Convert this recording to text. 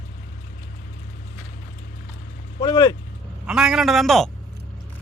പൊളി പൊളി. അണ്ണാ എങ്ങനെയുണ്ട്? വെന്തോ?